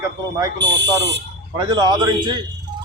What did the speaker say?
నాయకులు వస్తారు. ప్రజలు ఆదరించి.